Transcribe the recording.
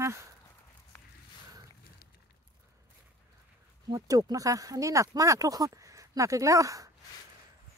หัวจุกนะคะ อันนี้หนักมากทุกคน หนักอีกแล้ว